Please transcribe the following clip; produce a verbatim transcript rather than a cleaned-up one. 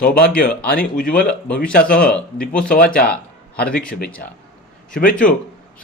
सौभाग्य आणि उज्ज्वल भविष्यासह दीपोत्सवाच्या हार्दिक शुभेच्छा. शुभेच्छुक.